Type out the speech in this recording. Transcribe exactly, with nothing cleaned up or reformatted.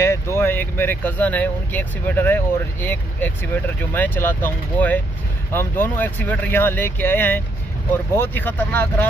दो है, एक मेरे कज़न है उनकी एक्सीवेटर है और एक एक्सीवेटर जो मैं चलाता हूँ वो है। हम दोनों एक्सीवेटर यहाँ लेके आए हैं और बहुत ही ख़तरनाक।